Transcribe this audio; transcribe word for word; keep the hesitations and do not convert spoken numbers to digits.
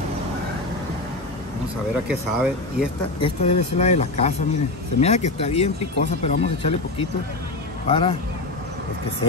Vamos a ver a qué sabe. Y esta, esta debe ser la de la casa, miren. Se me da que está bien picosa, pero vamos a echarle poquito para, pues, que se